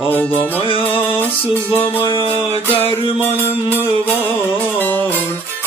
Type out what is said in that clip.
Ağlamaya, sızlamaya dermanım mı var?